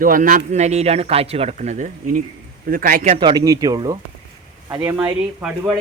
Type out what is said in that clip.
ഇത് ഒന്നാമത്തെ നിലയിലാണ് കായ്ച്ചു കിടക്കുന്നത്. ഇനി ഇത് കായ്ക്കാൻ തുടങ്ങിയിട്ടേ ഉള്ളൂ. അതേമാതിരി പടുവള.